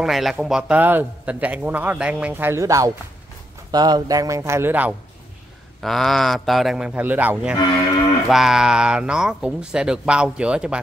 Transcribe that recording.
Con này là con bò tơ, tình trạng của nó đang mang thai lứa đầu. Tơ đang mang thai lứa đầu. Tơ đang mang thai lứa đầu nha. Và nó cũng sẽ được bao chữa cho bà.